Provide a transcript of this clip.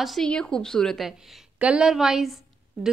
से ये खूबसूरत है, कलर वाइज।